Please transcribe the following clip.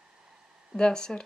Да, сэр.